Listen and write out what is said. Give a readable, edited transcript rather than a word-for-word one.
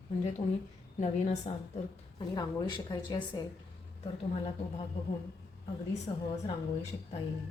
म्हणजे तुम्ही नवीन असाल तर आणि रांगोळी शिकायची असेल तर तुम्हाला तो भाग बघून अगदी सहज रांगोळी शिकता येईल.